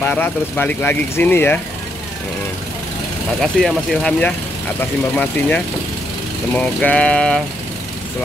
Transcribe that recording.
Jepara terus balik lagi ke sini ya. Makasih ya Mas Ilham ya atas informasinya. Semoga.